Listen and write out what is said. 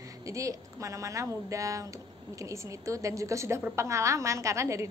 Jadi kemana-mana mudah untuk bikin izin itu, dan juga sudah berpengalaman karena dari